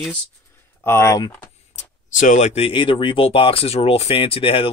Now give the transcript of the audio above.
Right. So like the Aether Revolt boxes were real fancy. They had a